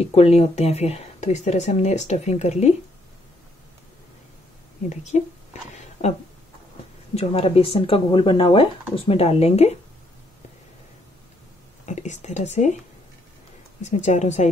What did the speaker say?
Equal नहीं होते हैं फिर। तो इस तरह से हमने स्टफिंग कर ली। ये देखिए, अब जो हमारा बेसन का घोल बना हुआ है उसमें डाल लेंगे और इस तरह से इसमें चारों साइड।